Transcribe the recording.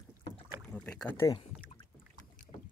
¿Lo pescaste?